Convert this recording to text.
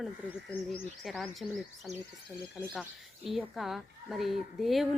తిరుగుతుంది, నిత్య రాజ్యము నీకు సమీపిస్తుంది. కనుక ఈ యొక్క మరి దేవుని.